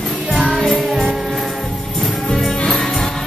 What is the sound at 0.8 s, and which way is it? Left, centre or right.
Music, centre.